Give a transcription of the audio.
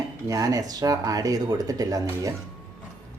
ഞാൻ extra add ചെയ്ത് കൊടുത്തിട്ടില്ല നെയ്യ്.